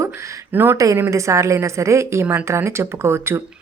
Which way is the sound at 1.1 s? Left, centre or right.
Right.